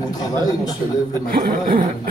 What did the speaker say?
On travaille, on se lève le matin.